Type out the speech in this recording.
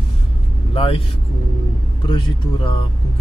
Live cu prăjitura, cu